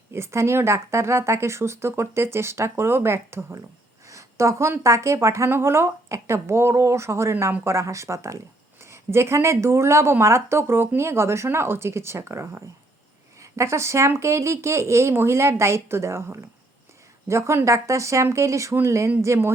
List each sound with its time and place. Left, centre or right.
0.1 s speech: right
4.1 s a sound: right
4.8 s speech: right